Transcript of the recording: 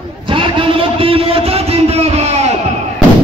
झारखंड मुक्ति मोर्चा जिंदाबाद।